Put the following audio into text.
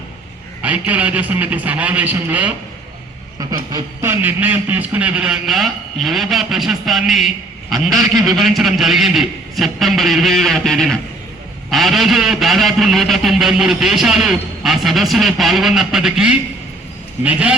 ఐక్యరాజ్య సమితి సమావేశంలో ఒక గొప్ప నిర్ణయం తీసుకునే విధంగా యోగా ప్రశస్తాన్ని అందరికీ వివరించడం జరిగింది సెప్టెంబర్ 27వ తేదీన. ఆ రోజు దాదాపు 193 దేశాలు ఆ సదస్సులో పాల్గొన్నప్పటికీ.